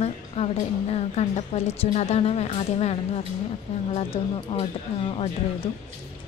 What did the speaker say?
അവിടെ കണ്ടപ്പോൾ ലച്ചുവിന് അതാണ് ആദ്യം വേണമെന്ന് പറഞ്ഞ്. അപ്പോൾ ഞങ്ങളതൊന്ന് ഓർഡർ ചെയ്തു.